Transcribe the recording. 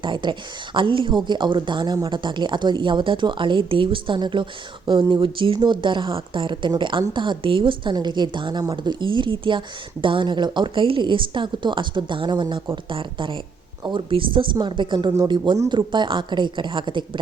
ಇದ್ದರೆ ಅಲ್ಲಿ ಹೋಗಿ ಅವರು ದಾನ ಮಾಡೋದಾಗಲಿ, ಅಥವಾ ಯಾವುದಾದ್ರೂ ಹಳೆ ದೇವಸ್ಥಾನಗಳು ನೀವು ಜೀರ್ಣೋದ್ಧಾರ ಆಗ್ತಾ ಇರುತ್ತೆ ನೋಡಿ, ಅಂತಹ ದೇವಸ್ಥಾನಗಳಿಗೆ ದಾನ ಮಾಡೋದು, ಈ ರೀತಿಯ ದಾನಗಳು ಅವ್ರ ಕೈಲಿ ಎಷ್ಟಾಗುತ್ತೋ ಅಷ್ಟು ದಾನವನ್ನು ಕೊಡ್ತಾ ಇರ್ತಾರೆ. ಅವ್ರು ಬಿಸ್ನೆಸ್ ಮಾಡಬೇಕಂದ್ರೂ ನೋಡಿ, 1 ರೂಪಾಯಿ ಆ ಕಡೆ ಈ ಕಡೆ ಆಗೋದಕ್ಕೆ ಬಿಡ.